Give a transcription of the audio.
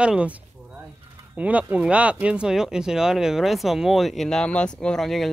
Carlos. Como una pulgada pienso yo que se le va a dar de grueso a modo y nada más corra bien el